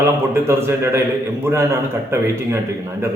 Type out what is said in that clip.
പൊട്ടിത്തെറിച്ചതിന്റെ ഇടയിൽ എമ്പുരാനാണ് കട്ട വെയിറ്റിംഗ് ആയിട്ടിരിക്കുന്നത്. അതിന്റെ.